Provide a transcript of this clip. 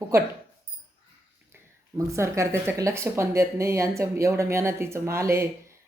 फुकट. मग सरकार त्याच्याकडे लक्ष पण देत नाही. यांचं एवढं मेहनतीचं माल आहे.